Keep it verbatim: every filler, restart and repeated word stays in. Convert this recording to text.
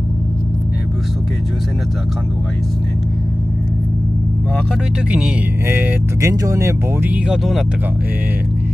えー、ブースト系純正のやつは感度がいいですね。まあ、明るい時に、えー、っと現状ね、ボディがどうなったか、えー。